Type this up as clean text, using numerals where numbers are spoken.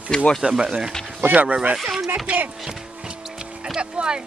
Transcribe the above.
Here, watch that back there. Watch out, Rat Rat. Watch that one back there. I got pliers.